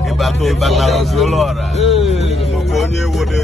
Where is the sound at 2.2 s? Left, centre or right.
Left.